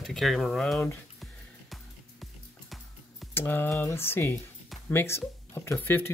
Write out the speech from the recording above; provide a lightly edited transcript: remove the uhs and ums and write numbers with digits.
To carry them around. Let's see. Makes up to 50